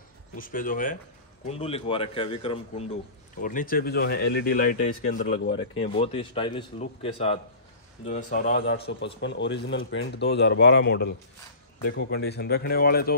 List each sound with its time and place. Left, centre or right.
0.4 s a man's voice: left
5.9 s a man's voice: centre